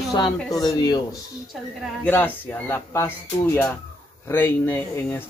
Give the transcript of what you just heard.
Santo de Dios. Muchas gracias. Gracias, la paz tuya reine en este.